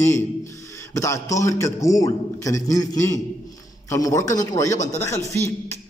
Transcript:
بتاع الطاهر كانت جول، كان 2-2. فالمباراه كانت قريبه، انت دخل فيك.